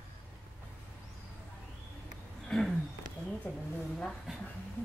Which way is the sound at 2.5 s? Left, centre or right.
Centre.